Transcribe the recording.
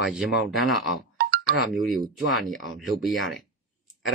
ရင်ပေါင်တန်းလာအောင်အဲ့ဒါမျိုးတွေကိုကြွနေအောင်လုပ်ပေးရတယ်။ အဲ့